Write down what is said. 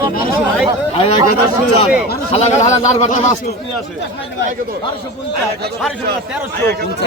1050। হালা হালা লাল বার্তা মাছ নিয়ে আসে। 1250, 1200, 1300।